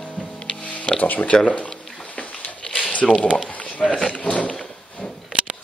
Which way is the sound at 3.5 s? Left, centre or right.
Left.